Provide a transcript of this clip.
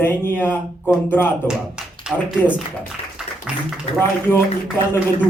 Ксенія Кондратова, артистка, радіо і телеведуча.